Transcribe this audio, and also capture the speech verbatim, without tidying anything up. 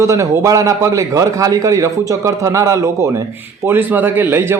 અને હોબાળાના પગલે ઘર ખાલી કરી રફુચક્કર થનારા લોકોને પોલીસ મથકે લઈ જવા.